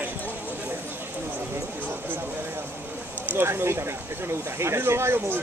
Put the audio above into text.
No, eso me gusta a mí. Eso me gusta. A mí los gallos me gustan.